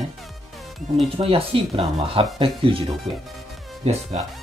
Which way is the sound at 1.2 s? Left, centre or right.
Centre.